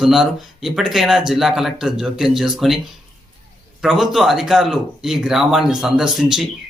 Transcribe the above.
ఇప్పటికైనా జిల్లా కలెక్టర్ జోక్యం చేసుకుని ప్రభుత్వ అధికారులు ఈ గ్రామాన్ని సందర్శించి